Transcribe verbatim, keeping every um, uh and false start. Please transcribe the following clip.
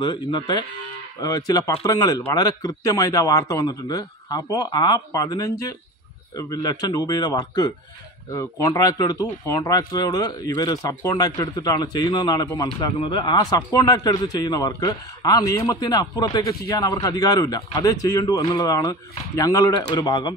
ഇന്നത്തെ ചില പത്രങ്ങളിൽ വളരെ കൃത്യമായിട്ട് ആ വാർത്ത വന്നിട്ടുണ്ട്. അപ്പോൾ ആ പതിനഞ്ച് ലക്ഷം രൂപയുടെ വർക്ക് കോൺട്രാക്ട് എടുത്തു. കോൺട്രാക്ടറോട് ഇവർ സബ് കോൺട്രാക്ട് എടുത്തിട്ടാണ് ചെയ്യുന്നതെന്നാണ് ഇപ്പോൾ മനസ്സിലാക്കുന്നത്. ആ സബ് കോൺട്രാക്ട് എടുത്ത് ചെയ്യുന്ന വർക്ക് ആ നിയമത്തിന് അപ്പുറത്തേക്ക് ചെയ്യാൻ അവർക്ക് അധികാരമില്ല. അതേ ചെയ്യണ്ടു എന്നുള്ളതാണ് ഞങ്ങളുടെ ഒരു ഭാഗം.